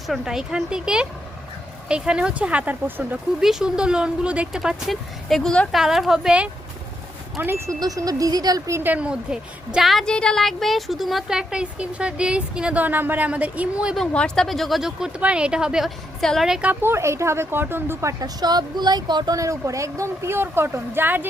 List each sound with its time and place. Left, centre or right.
0.1 s a woman's voice: centre; by 3.2 s right
3.4 s a woman's voice: centre
5.7 s speech: centre
7.3 s a woman's voice: right
7.8 s speech: right
8.8 s a woman's voice: centre
14.1 s a woman's voice: centre
16.2 s speech: centre
16.5 s a woman's voice: centre
16.8 s a woman's voice: right
18.2 s speech: right
19.4 s a woman's voice: right